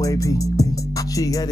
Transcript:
AP. She got